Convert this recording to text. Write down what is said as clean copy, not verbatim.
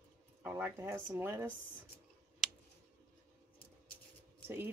I would like to have some lettuce to eat.